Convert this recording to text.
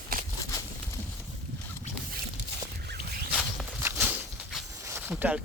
Butelki.